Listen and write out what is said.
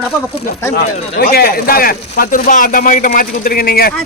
Okay, இந்தாங்க 10 ரூபாய் அந்த அம்மா கிட்ட மாத்தி கொடுத்துருங்க நீங்க.